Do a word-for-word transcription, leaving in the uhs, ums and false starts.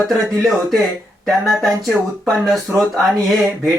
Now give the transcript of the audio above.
पत्र दिले होते, त्यांना त्यांचे उत्पन्न स्रोत आणि हे भेट.